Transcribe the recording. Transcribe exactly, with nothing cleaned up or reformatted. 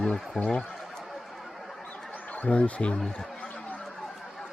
놓고 그런 새입니다.